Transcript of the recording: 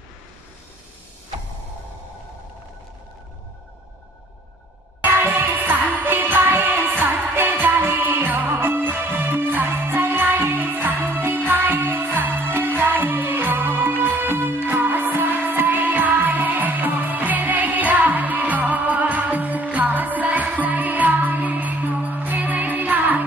शान्ति पाए सत्य जानियो, सच्चाइ आए शान्ति पाए सत्य जानियो। सच्चाइ आएको मेरै लागि हो, सच्चाइ आएको मेरै लागि।